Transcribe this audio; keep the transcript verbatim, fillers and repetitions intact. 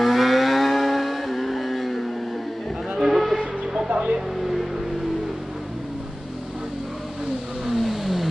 City Pontarlier.